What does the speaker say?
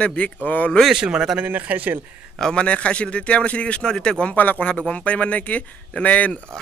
বিষ লৈ গৈছিল, মানে টানি টানি খাইছিল, মানে খাইছিল। তেতিয়া মানে শ্ৰীকৃষ্ণ যেতিয়া গম পালে কথাটো, গম পাই মানে কি যেনে।